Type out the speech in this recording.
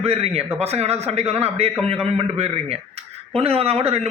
போயிடுறீங்க. இந்த பசங்க வேணா சண்டைக்கு வந்தாலும் அப்படியே கொஞ்சம் கம்மி பண்ணிட்டு போயிடுறீங்க. பொண்ணுங்க வந்தால் மட்டும் ரெண்டு.